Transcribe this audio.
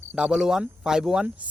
1151।